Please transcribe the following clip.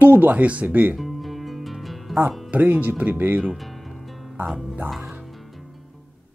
Tudo a receber? Aprende primeiro a dar.